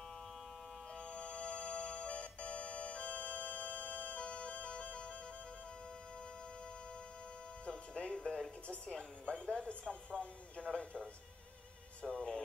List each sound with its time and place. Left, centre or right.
1.1 s organ: left
7.6 s music: left
9.3 s a sound: left
12.0 s music: centre